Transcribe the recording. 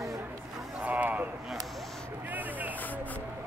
Ah, bien.